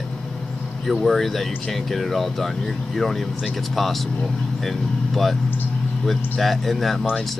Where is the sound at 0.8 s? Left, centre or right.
Centre.